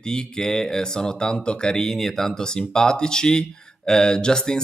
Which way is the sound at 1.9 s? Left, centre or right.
Centre.